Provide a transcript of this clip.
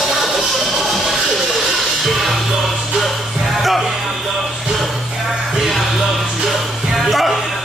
Up.